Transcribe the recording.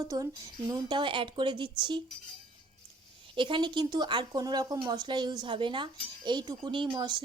মতন নুনটাও অ্যাড করে দিচ্ছি। এখানে কিন্তু আর কোনো রকম মশলা ইউজ হবে না, এইটুকুনি মশলা।